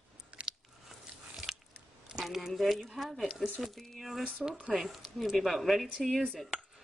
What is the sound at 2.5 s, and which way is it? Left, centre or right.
A woman's voice, centre.